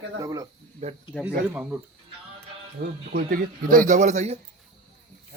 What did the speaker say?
Double. मामरूट. कोणते? इथं double आहे.